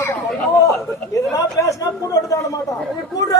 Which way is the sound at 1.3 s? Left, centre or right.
Left.